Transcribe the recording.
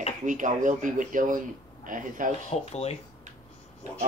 Next week I will be with Dylan at his house. Hopefully.